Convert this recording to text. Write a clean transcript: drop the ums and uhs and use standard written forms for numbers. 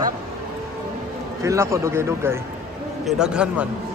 Feel na ko dugay-dugay. Kay daghan man.